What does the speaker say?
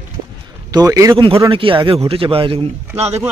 তো এইরকম ঘটনা কি আগে ঘটেছে বা এরকম? না, দেখুন।